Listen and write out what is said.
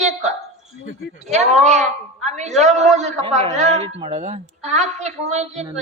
ఏం మ్యూజిక్ అప్ప అది? ಎಡಿಟ್ ಮಾಡೋದು. Karthik music.